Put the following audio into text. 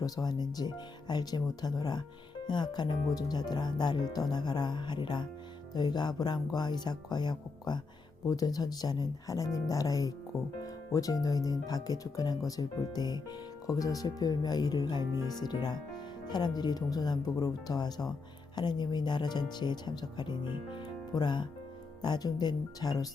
왔는지 알지 못하노라. 행악하는 모든 자들아, 나를 떠나가라 하리라. 너희가 아브라함과 이삭과 야곱과 모든 선지자는 하나님 나라에 있고 오직 너희는 밖에 쫓겨난 것을 볼 때에 거기서 슬피 울며 이를 갈미 있으리라. 사람들이 동서남북으로부터 와서 하나님의 나라 잔치에 참석하리니 보라, 나중된 자로서.